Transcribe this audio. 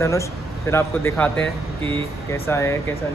धनुष, फिर आपको दिखाते हैं कि कैसा है कैसा।